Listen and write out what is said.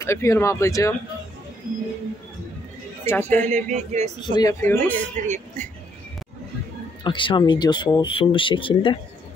Öpüyorum ablacığım. Cadde Şöyle bir Giresun turu yapıyoruz. Gezdireyim. Akşam videosu olsun bu şekilde.